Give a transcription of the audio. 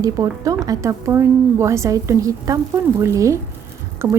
Dipotong ataupun buah zaitun hitam pun boleh. Kemudian